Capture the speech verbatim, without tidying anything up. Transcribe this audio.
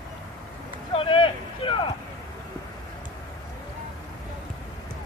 Attenzione! Gira!